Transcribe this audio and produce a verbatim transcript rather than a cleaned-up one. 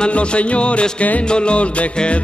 Los señores que no los deje.